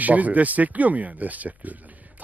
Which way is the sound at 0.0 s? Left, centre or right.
Right.